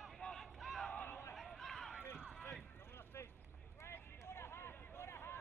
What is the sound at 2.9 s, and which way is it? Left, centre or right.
Vehicle, left.